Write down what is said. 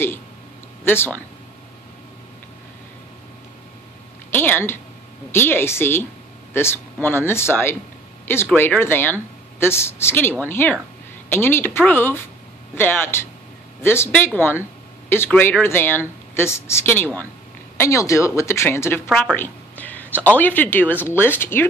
This one. And DAC, this one on this side, is greater than this skinny one here. And you need to prove that this big one is greater than this skinny one. And you'll do it with the transitive property. So all you have to do is list your